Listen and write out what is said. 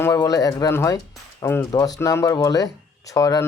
নম্বর বলে 1 রান হয় এবং 10 নম্বর বলে 6 রান।